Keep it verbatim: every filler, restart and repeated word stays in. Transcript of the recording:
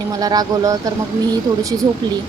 मला रागवलं, तर मग मीही थोडीशी झोपली.